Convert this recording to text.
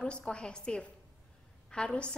Harus kohesif, harus.